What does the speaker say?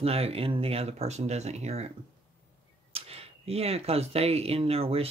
Note and the other person doesn't hear it. Yeah, because they in their wish.